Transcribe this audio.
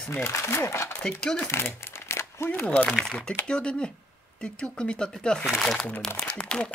ですね、の鉄橋ですね。こういうのがあるんですけど、鉄橋でね、鉄橋を組み立てて遊びたいと思います。鉄橋はこ